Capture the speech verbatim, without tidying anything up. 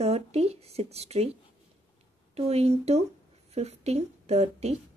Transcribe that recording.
thirty sixty, two into fifteen thirty.